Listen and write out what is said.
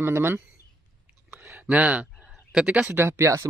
Teman-teman. Nah, ketika sudah biak.